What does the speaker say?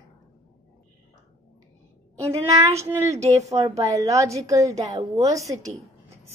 International Day for Biological Diversity.